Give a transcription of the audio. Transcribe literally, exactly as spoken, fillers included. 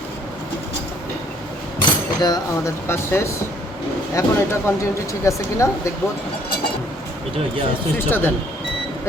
এটা আমাদের কাজ শেষ। এখন এটা কন্টিনিউটি ঠিক আছে কিনা দেখবো। এটা সুইচটা দেন।